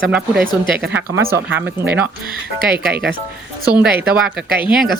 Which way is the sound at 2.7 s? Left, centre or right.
Centre.